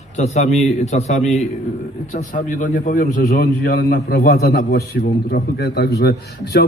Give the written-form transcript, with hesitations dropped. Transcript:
Czasami, no nie powiem, że rządzi, ale naprowadza na właściwą drogę, także chciałbym.